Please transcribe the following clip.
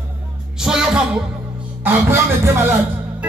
So yokango, Abraham était malade.